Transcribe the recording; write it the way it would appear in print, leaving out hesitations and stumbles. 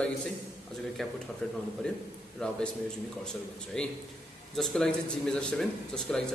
लागि चाहिँ हजुरको क्यापो थर्ड फ्रेटमा हुनु पऱ्यो र अब यसमा यो जुन कर्ड्सहरू भन्छु है, जसको लागि चाहिँ जी मेजर 7, जसको लागि चाहिँ।